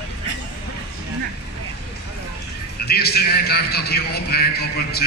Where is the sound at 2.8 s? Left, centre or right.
Left.